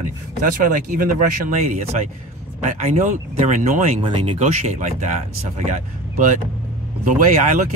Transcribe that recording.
That's why, like, even the Russian lady, it's like, I know they're annoying when they negotiate like that and stuff like that, but the way I look